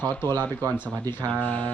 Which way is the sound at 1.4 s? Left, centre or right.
Left.